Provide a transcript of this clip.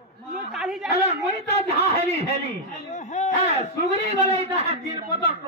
ମୁଇଁ କାଲି ଯାଇ। ହେଲେ ମୁଇଁ ତ ଯାହା ହେଲି ହେଲି। ହେ, ସୁଗରି ଗଲେ ଇଟା ହେ ତିନ୍ ପତର।